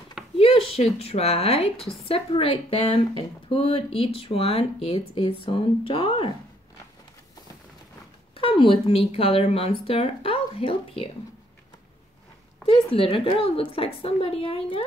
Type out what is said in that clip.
You should try to separate them and put each one in its own jar. Come with me, Color Monster. I'll help you. This little girl looks like somebody I know.